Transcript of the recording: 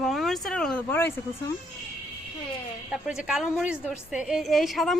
বোম্বাই মরিচটা বড় হয়েছে কুসুম। তারপরে যে কালো মরিচ ধরছে, এই সাদা।